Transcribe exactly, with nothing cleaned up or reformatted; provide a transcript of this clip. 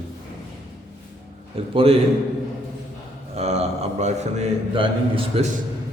এরপরে আমরা এখানে ডাইনিং স্পেস।